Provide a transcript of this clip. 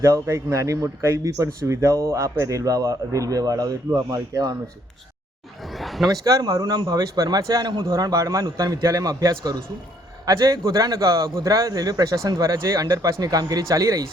સુવિધાઓ કંઈક નાની મોટી કંઈ બી પણ સુવિધાઓ આપે રેલવેવાળાઓ, એટલું અમારે કહેવાનું છે. નમસ્કાર, મારું નામ ભાવેશ પરમાર છે અને હું ધોરણ 12માં નૂતન વિદ્યાલયમાં અભ્યાસ કરું છું. આજે ગોધરા રેલવે પ્રશાસન દ્વારા જે અંડરપાસની કામગીરી ચાલી રહી છે.